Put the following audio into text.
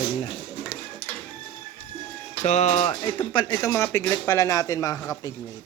Na. So, itong mga piglet pala natin, mga kapigmate.